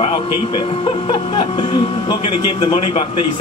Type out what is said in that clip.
I'll keep it. Not going to give the money back that he